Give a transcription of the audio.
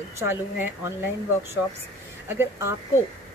चालू हैं, online workshops. अगर आपको